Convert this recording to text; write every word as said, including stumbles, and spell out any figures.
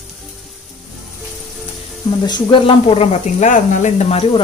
நம்ம இந்த சுகர்லாம் போடுறோம் பார்த்தீங்களா, அதனால இந்த மாதிரி ஒரு